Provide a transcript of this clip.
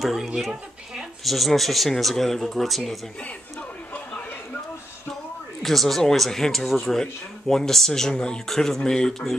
Very little. Because there's no such thing as a guy that regrets nothing. Because there's always a hint of regret. One decision that you could have made that